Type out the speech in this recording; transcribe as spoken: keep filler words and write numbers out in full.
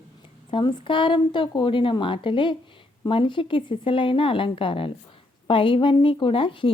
సంస్కారంతో కూడిన మాటలే మనిషికి సిసలైన అలంకారాలు. పైవన్నీ కూడా.